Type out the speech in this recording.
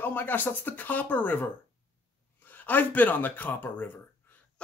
Oh my gosh, that's the Copper River. I've been on the Copper River.